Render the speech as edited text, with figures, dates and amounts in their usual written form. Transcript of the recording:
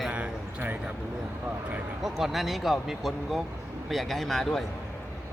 ใช่ครับ เป็นเรื่องก็ ใช่ครับ ก็ก่อนหน้านี้ก็มีคนก็ไม่อยากจะให้มาด้วย